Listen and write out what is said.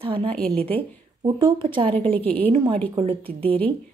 ಸ್ಥಾನ ಎಲ್ಲಿದೆ? ಊಟೋಪಚಾರಗಳಿಗೆ ಏನು ಮಾಡಿಕೊಳ್ಳುತ್ತಿದ್ದೀರಿ?